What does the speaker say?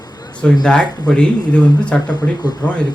So இந்த act படி இது வந்து சட்டப்படி குற்றம். இது.